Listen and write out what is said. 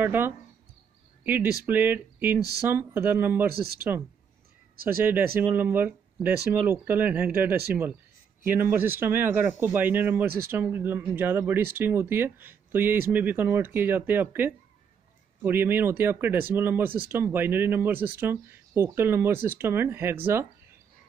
Data is displayed in some other number system such as decimal number, decimal, octal and hexadecimal. ये number system है। अगर आपको binary number system ज़्यादा बड़ी string होती है तो ये इसमें भी कन्वर्ट किए जाते हैं आपके, और ये मेन होती है आपके decimal number system, binary number system, octal number system and hexa।